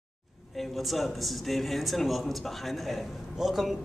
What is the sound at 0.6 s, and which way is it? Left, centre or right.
A man's voice, centre.